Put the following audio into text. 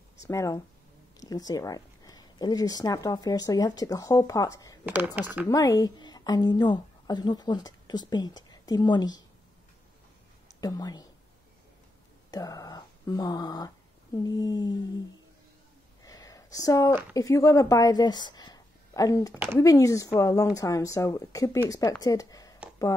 It's metal. You can see it right. It literally snapped off here, so you have to take the whole part, which is going to cost you money, and you know I do not want to spend the money. The money. The money. So if you're going to buy this, and we've been using this for a long time, so it could be expected, but